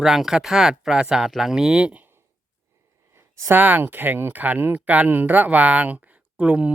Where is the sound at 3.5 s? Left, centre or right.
Right.